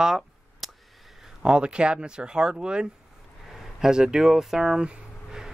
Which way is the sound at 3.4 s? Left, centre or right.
Centre.